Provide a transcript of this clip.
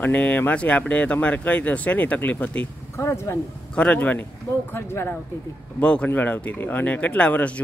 અને માસી, આપણે તમારે કઈ શેની તકલીફ હતી? ખરજવાની. ખરજવાની. બહુ ખરજવાળ આવતી હતી. બહુ ખંજવાળ આવતી હતી. અને કેટલા વર્ષ?